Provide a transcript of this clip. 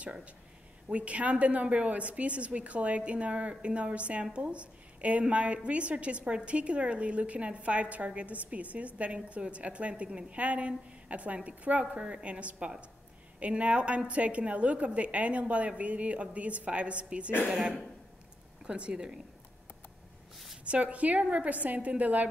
Research. We count the number of species we collect in our samples, and my research is particularly looking at 5 target species that includes Atlantic menhaden, Atlantic croaker, and a spot. And now I'm taking a look of the annual variability of these 5 species that I'm considering. So here I'm representing the life